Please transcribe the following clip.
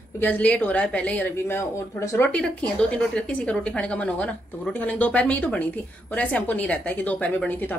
क्योंकि आज लेट हो रहा है पहले ही। अभी मैं और थोड़ा सा रोटी रखी है, 2-3 रोटी रखी, किसी का रोटी खाने का मन होगा ना तो वो रोटी खा लेंगे। दोपहर में ही तो बनी थी, और ऐसे हमको नहीं रहता है कि दोपहर में बनी थी तो।